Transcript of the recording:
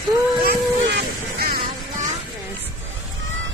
Yes.